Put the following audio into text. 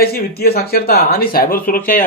वित्तीय साक्षरता आणि सायबर सुरक्षा या.